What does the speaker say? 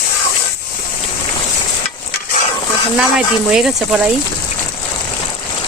এখন নামাই দিম, হয়ে গেছে পড়াই।